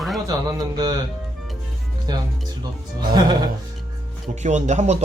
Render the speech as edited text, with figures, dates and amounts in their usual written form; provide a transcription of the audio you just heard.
결혼하지 않았는데 그냥 질렀죠. 아, 키웠는데 한 번.